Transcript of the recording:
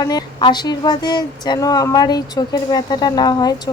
আশীর্বাদে যেন আমার এই চোখের ব্যথাটা না হয়।